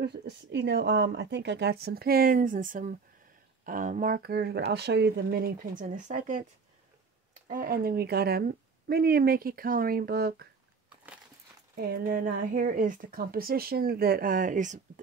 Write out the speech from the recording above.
You know, I think I got some pins and some markers, but I'll show you the mini pins in a second. And then we got a Minnie and Mickey coloring book. And then here is the composition that is